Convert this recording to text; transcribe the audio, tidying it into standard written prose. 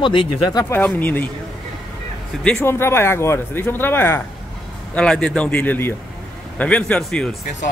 Dele, vai atrapalhar o menino aí. Você deixa o homem trabalhar agora, você deixa o homem trabalhar. Olha lá o dedão dele ali, ó. Tá vendo, senhoras e senhores?